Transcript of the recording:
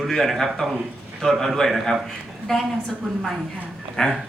เรื่องนะครับ ต้องโทษเขาด้วยนะครับ ได้นามสกุลใหม่ค่ะ นะ